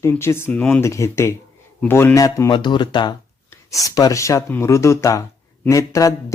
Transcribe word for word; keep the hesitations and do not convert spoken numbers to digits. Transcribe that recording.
गोष्टींचीच नोंद घेते. बोलण्यात मधुरता, स्पर्शात मृदुता, नेत्रात.